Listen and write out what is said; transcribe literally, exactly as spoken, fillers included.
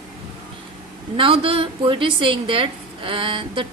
Now the poet is saying that uh, the